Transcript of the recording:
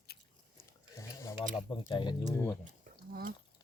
เราว่าเราเบิ่งใจกันอยู่ว่าซั่น อ๋อ